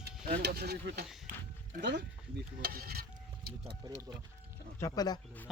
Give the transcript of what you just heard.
എന്താണ്? ചപ്പല.